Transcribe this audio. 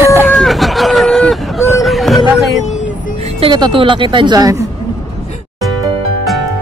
Bakit? Sige, tutulak kita dyan.